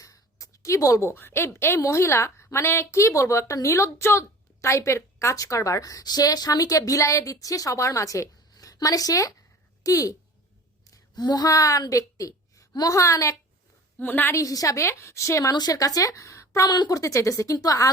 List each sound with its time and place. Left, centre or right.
0.0 s a sound: left
1.1 s a woman's voice: left
10.9 s a woman's voice: left
14.0 s a woman's voice: left
14.3 s a woman's voice: left
16.6 s a woman's voice: left
16.9 s speech: left